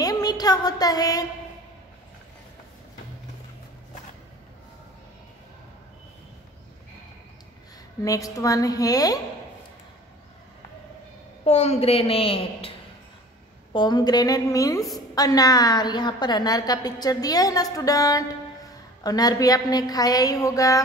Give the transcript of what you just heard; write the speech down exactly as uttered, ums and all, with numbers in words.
मीठा होता है। नेक्स्ट वन है pomegranate. Pomegranate means अनार। यहाँ पर अनार का पिक्चर दिया है ना स्टूडेंट, अनार भी आपने खाया ही होगा।